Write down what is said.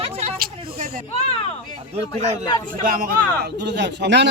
দূর থেকে শুধু আমাকে দূরে যাও। না।